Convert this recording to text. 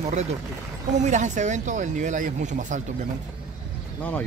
Reto. ¿Cómo miras ese evento? El nivel ahí es mucho más alto, obviamente. No,